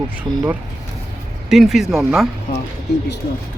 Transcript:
খুব সুন্দর। 3 পিস নর না? হ্যাঁ, 3 পিস নর।